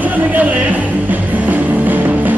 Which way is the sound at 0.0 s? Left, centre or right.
Right.